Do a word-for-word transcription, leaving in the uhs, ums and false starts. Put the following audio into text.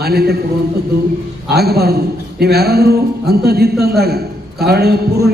ಮಾನ್ಯತೆ ಕೊಡುವಂಥದ್ದು ಆಗಬಾರದು. ನೀವು ಯಾರಾದರೂ ಅಂಥದ್ದು ಇತ್ತಂದಾಗ ಕಾರ್ಡ್ ಪೂರ್ವ.